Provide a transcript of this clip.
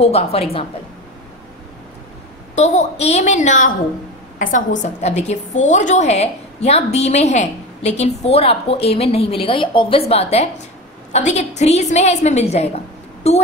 होगा for example, तो वो ए में ना हो, ऐसा हो सकता है। अब देखिए 4 जो है यहाँ बी में है, लेकिन 4 आपको ए में नहीं मिलेगा, ये ऑब्वियस बात है। अब देखिए 3 इसमें है, इसमें मिल जाएगा, 2।